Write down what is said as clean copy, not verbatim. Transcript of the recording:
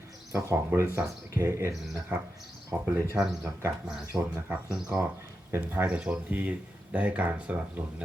เจ้าของบริษัท KN นะครับ Corporation จำกัดมหาชนนะครับ ซึ่งก็เป็นภาคเอกชนที่ได้ให้การสนับสนุน